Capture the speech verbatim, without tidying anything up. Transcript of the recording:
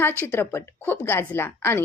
हा चित्रपट खूप गाजला आणि.